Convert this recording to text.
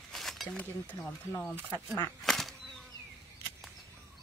អញ្ចឹងយើងថ្នមថ្នមខ្លាច់បាក់។